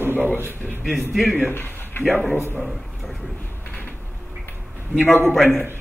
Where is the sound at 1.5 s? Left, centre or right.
Left.